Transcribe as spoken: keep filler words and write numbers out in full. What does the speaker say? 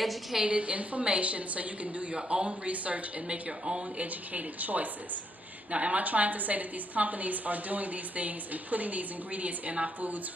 Educated information so you can do your own research and make your own educated choices. Now, am I trying to say that these companies are doing these things and putting these ingredients in our foods?